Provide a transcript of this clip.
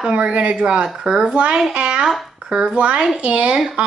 And we're going to draw a curved line out, curved line in.